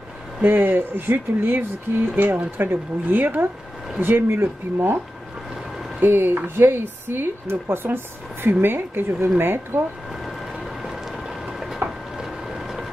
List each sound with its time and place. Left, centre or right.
0.4 s speech: right
5.9 s speech: right
10.8 s a sound: centre
12.2 s boat: centre